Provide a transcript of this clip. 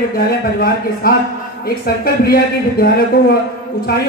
विद्यालय परिवार के साथ एक संकल्प लिया कि विद्यालय को ऊंचाइयों।